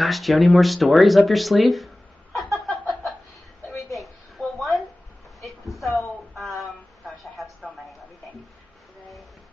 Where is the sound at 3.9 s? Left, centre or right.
Centre.